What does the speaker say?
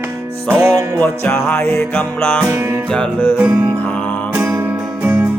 สองหัวใจกำลังจะเริ่มห่าง